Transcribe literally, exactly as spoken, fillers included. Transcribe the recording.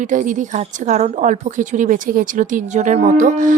দিদি খাচ্ছে, কারণ অল্প খিচুড়ি বেঁচে গেছিলো তিনজনের মতো।